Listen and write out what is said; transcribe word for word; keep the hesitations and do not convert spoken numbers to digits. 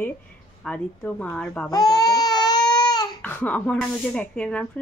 আদিত্য, মা আর বাবা যাবে। আমার যে ভ্যাকসিনের নাম শুনে।